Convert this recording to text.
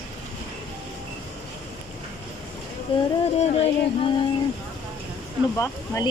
Ano ba? Mali.